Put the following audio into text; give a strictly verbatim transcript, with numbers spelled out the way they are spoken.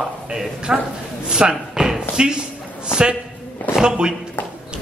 Et quatre, cinq et sis, set, són vuit.